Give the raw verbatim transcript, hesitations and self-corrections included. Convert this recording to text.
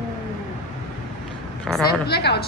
Caralho. Isso é legal.